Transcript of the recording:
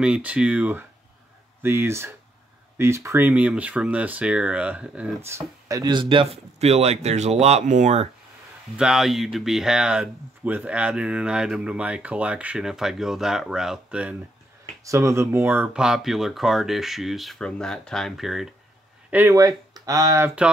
Me to these premiums from this era, and I just feel like there's a lot more value to be had with adding an item to my collection if I go that route than some of the more popular card issues from that time period. Anyway, I've talked.